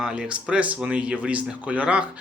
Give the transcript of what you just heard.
AliExpress, вони є в різних кольорах.